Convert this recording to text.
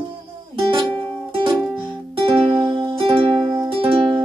のように。